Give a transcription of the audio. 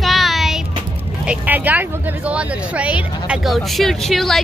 Subscribe. And guys, we're going to go on the train and go choo-choo like.